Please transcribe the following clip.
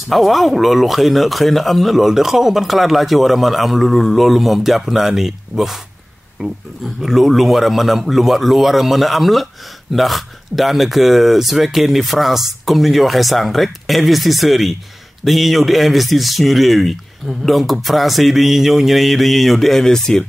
Ah waaw, loolu xëy na am na. Loolu de xaw ma ban xalaat laa ci war a mën am. Lu loolu moom jàpp naa ni bof lu war a mën a am la, ndax daanaka su fekkee ni France, comme ni ñu waxee sànq rek, investisseurs yi dañuy ñëw di investir suñu réew yi. Donc français yi dañuy ñëw, ñeneen ñi dañuy ñëw di investir.